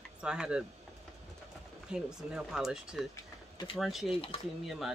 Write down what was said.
So I had to paint it with some nail polish to differentiate between me and my